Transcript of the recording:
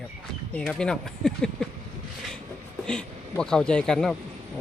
นี่ครับพี่น้อง ว่าเข้าใจกันเนาะ